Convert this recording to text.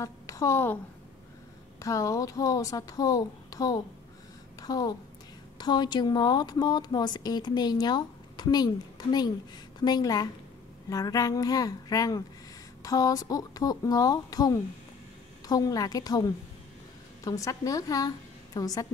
Thô thấu thô so thô thô thô thô chừng mó thmo thmo e thme nhó thminh thminh thminh là răng ha, răng. Thô u thu ngó thùng, thùng là cái thùng, thùng xách nước ha, thùng xách.